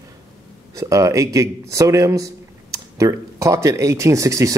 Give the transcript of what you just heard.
8 gig SODIMMs. They're clocked at 1866